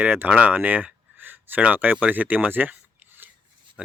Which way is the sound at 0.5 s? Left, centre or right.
Right.